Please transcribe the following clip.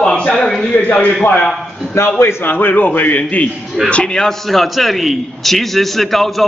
往下掉，是越掉越快啊。那为什么会落回原地？请你要思考，这里其实是高中。